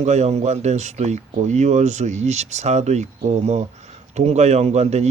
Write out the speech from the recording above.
연관된 수도 있고 이월수 24도 있고 뭐 돈과 연관된.